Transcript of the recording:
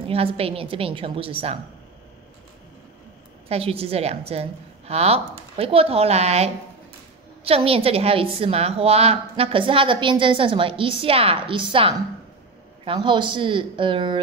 因为它是背面，这边你全部是上，再去织这两针。好，回过头来，正面这里还有一次麻花，那可是它的边针剩什么？一下一上，然后是。